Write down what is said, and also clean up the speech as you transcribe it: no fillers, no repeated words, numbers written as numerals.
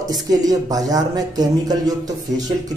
इसके लिए बाजार में केमिकल युक्त फेशियल।